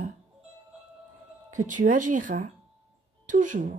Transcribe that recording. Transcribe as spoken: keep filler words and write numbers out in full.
Que tu agiras toujours.